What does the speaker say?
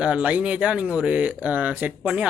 லைனேஜாக நீங்கள் ஒரு செட் பண்ணி.